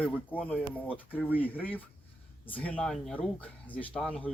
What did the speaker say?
Ми виконуємо от кривий гриф, згинання рук зі штангою.